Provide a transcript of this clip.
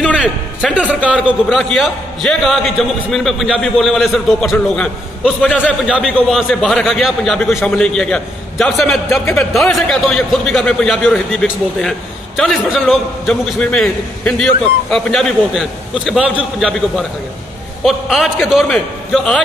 इन्होंने सेंट्रल सरकार को गुमराह किया, ये कहा कि जम्मू कश्मीर में पंजाबी बोलने वाले सिर्फ 2% लोग हैं, उस वजह से पंजाबी को वहां से बाहर रखा गया, पंजाबी को शामिल नहीं किया गया। जबकि मैं दावे से कहता हूं, ये खुद भी घर में पंजाबी और हिंदी मिक्स बोलते हैं। 40% लोग जम्मू कश्मीर में हिंदी और पंजाबी बोलते हैं, उसके बावजूद पंजाबी को बाहर रखा गया। और आज के दौर में जो आज